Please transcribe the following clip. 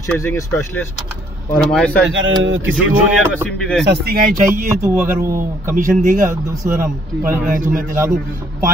Purchasing specialist और हमारे साथ अगर किसी को जूनियर वसीम भी दे। सस्ती गाय चाहिए तो वो अगर वो कमीशन देगा 200 ग्राम पर गाय तो मैं दिला दूँ।